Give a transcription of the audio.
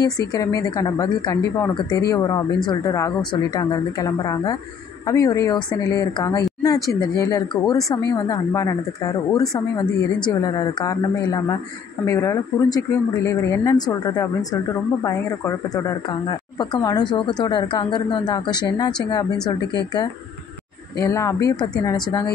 சீக்கிரமே இதுக்கான பதில் கண்டிப்பாக உனக்கு தெரிய வரும் அப்படின்னு சொல்லிட்டு ராகவ் சொல்லிட்டு அங்கேருந்து கிளம்புறாங்க. அபி ஒரே யோசனையிலே இருக்காங்க. என்னாச்சு இந்த ஜெயிலருக்கு? ஒரு சமயம் வந்து அன்பாக நடந்துக்கிறாரு, ஒரு சமயம் வந்து எரிஞ்சு விழுறாரு. காரணமே இல்லாமல் நம்ம இவரால் புரிஞ்சிக்கவே முடியல, இவர் என்னன்னு சொல்கிறது அப்படின்னு சொல்லிட்டு ரொம்ப பயங்கர குழப்பத்தோடு இருக்காங்க. பக்கம் அனு சோகத்தோடு இருக்கா. அங்கேருந்து வந்து ஆகாஷ் என்னாச்சுங்க அப்படின்னு சொல்லிட்டு கேட்க, எல்லாம் அபியை பற்றி நினச்சிதாங்க.